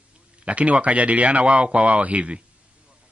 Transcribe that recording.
Lakini wakajadiliana wao kwa wao hivi.